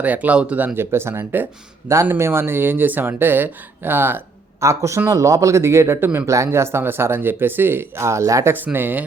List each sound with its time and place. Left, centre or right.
0.0 s speech: right
0.8 s speech: right
4.6 s speech: right
8.5 s speech: right